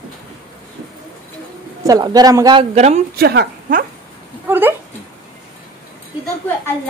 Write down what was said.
चला, गरम गरम चहा. हा, करू दे. इधर कोई.